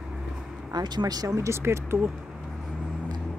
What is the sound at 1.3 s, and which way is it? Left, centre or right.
Speech, right.